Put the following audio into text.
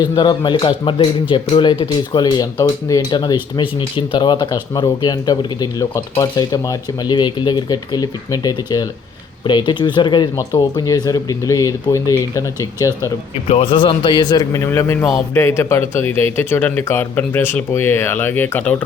చేసిన తర్వాత మళ్ళీ కస్టమర్ దగ్గర నుంచి అప్రూవల్ అయితే తీసుకోవాలి. ఎంత అవుతుంది ఏంటి అన్నది ఎస్టిమేషన్ ఇచ్చిన తర్వాత కస్టమర్ ఓకే అంటే అప్పటికి దీనిలో కొత్త పార్ట్స్ అయితే మార్చి మళ్ళీ వెహికల్ దగ్గరికి కట్టుకెళ్ళి ఫిట్మెంట్ అయితే చేయాలి. ఇప్పుడైతే చూసారు కదా, ఇది మొత్తం ఓపెన్ చేశారు. ఇప్పుడు ఇందులో ఏది పోయిందో ఏంటన్నా చెక్ చేస్తారు. ఈ ప్రాసెస్ అంతా అయ్యేసరికి minimum half day అయితే పడుతుంది. ఇది అయితే చూడండి, కార్బన్ బ్రష్లు పోయాయి, అలాగే కట్అవుట్.